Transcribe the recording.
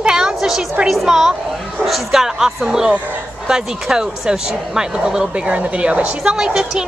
Pounds, so she's pretty small. She's got an awesome little fuzzy coat, so she might look a little bigger in the video, but she's only 15